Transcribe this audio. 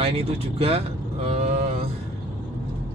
Selain itu juga.